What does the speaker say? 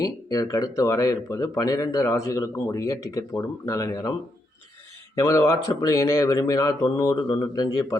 இதற்கடுத்து வர இருப்பது 12 ராசிகளுக்கும் உரிய டிக்கெட் போடும் நல்ல நேரம். எமது வாட்ஸ்அப்பில் இணைய விரும்பினால் 90 95.